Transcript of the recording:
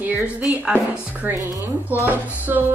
Here's the ice cream. Club soda.